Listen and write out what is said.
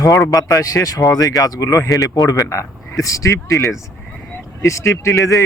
ঝড় বাতাসে সহজেই গাছগুলো হেলে পড়বে না। স্ট্রিপ টিলেজে।